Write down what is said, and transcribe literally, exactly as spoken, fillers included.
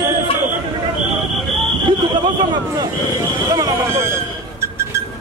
Mituka bozonga kuna.